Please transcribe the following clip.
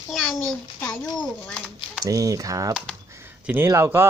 งานมีแต่ลูกมัน นี่ครับ ทีนี้เราก็